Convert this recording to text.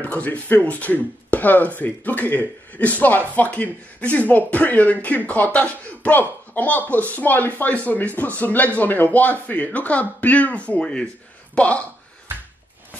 Because it feels too perfect. Look at it. It's like fucking, this is more prettier than Kim Kardashian. Bruv, I might put a smiley face on this, put some legs on it and wifey it. Look how beautiful it is. But